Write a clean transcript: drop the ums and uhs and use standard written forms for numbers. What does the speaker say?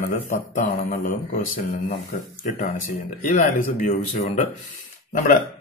10 ആണെന്നുള്ളതും ക്വസ്റ്റ്യനിൽ നിന്ന് നമുക്ക് കിട്ടുകയാണ് ചെയ്യുന്നത്. ഈ വാല്യൂസ് ഉപയോഗിച്ചുകൊണ്ട് നമ്മുടെ